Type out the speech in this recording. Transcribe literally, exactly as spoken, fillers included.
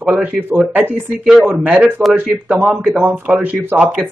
Scholarships और H E C के और मेरिट स्कॉलरशिप, तमाम के तमाम स्कॉलरशिप्स आपके।